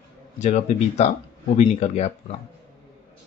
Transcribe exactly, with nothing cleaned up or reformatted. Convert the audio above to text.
जगह पे भी था, वो भी निकल गया पूरा।